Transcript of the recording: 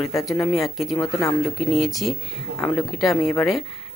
তার জন্য আমি 1 কেজি মতন আমলকি নিয়েছি। আমলকিটা আমি এবারে